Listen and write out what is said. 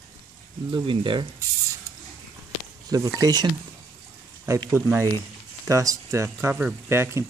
Lube in there. Lubrication. I put my dust cover back in.